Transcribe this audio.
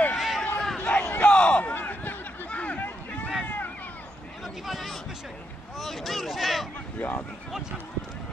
Jadą.